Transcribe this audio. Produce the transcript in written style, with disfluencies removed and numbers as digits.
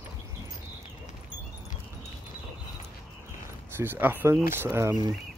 This is Athens.